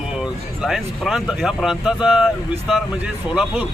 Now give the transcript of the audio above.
Lions प्रांत, ह्या प्रांताचा विस्तार म्हणजे सोलापूर.